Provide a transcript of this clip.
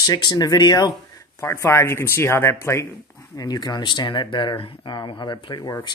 6 in the video. Part 5, you can see how that plate, and you can understand that better, how that plate works.